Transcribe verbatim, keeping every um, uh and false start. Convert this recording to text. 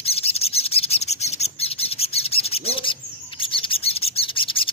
(no speech)